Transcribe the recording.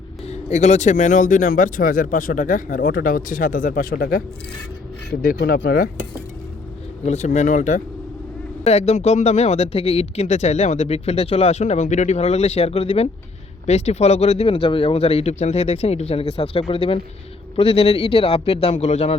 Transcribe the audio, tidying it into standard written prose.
এগুলো হচ্ছে manual 2 number 6500 টাকা, আর অটোটা হচ্ছে 7500 টাকা। তো দেখুন আপনারা, এগুলো হচ্ছে ম্যানুয়ালটা। একদম কম দামে আমাদের থেকে ইট কিনতে চাইলে আমাদের ব্রিকফিল্ডে চলে আসুন এবং ভিডিওটি ভালো লাগলে শেয়ার করে দিবেন, পেজটি ফলো করে দিবেন এবং যারা ইউটিউব চ্যানেল থেকে দেখছেন ইউটিউব চ্যানেলকে সাবস্ক্রাইব করে দিবেন প্রতিদিনের ইটের আপডেট দামগুলো জানার।